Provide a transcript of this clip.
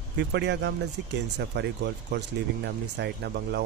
પીપળિયા ગામ નજીક can safari golf course living નામની સાઇટના બંગલાઓ.